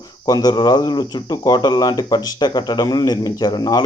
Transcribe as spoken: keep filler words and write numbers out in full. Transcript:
కొందరు రాజులు చుట్టూ కోటల్లాంటి పటిష్ట కట్టడములు నిర్మించారు. నాలుగు.